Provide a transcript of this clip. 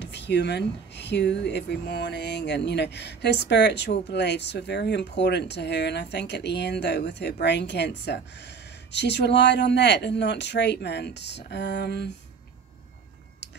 Human, Hugh, every morning, and you know, her spiritual beliefs were very important to her. And I think at the end, though, with her brain cancer, she's relied on that and not treatment.